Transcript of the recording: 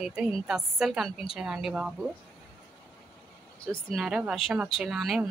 అయితే ఇంత అస్సలు కనిపించదండి బాబు. చూస్తున్నారా, వర్షం వచ్చేలానే.